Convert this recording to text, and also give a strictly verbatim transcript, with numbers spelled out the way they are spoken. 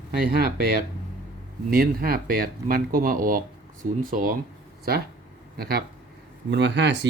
ให้ ห้าแปด เน้น ห้าแปด มันก็มาออก ศูนย์สอง ซะนะครับ มันมา ห้าสี่